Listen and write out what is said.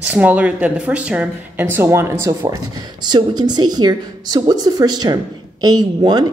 Smaller than the first term, and so on and so forth. So we can say here, so what's the first term? A1.